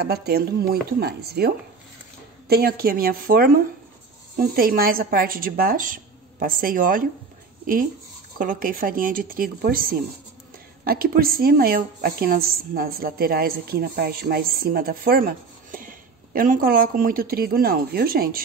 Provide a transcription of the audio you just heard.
Batendo muito mais, viu? Tenho aqui a minha forma, untei mais a parte de baixo, passei óleo e coloquei farinha de trigo por cima. Aqui por cima, aqui nas laterais, aqui na parte mais de cima da forma, eu não coloco muito trigo não, viu, gente?